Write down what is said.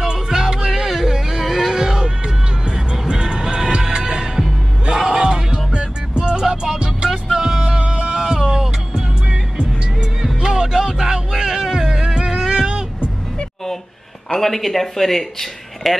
Knows I will. Oh, you gon' make me pull up on the pistol. Lord knows I will. I'm going to get that footage.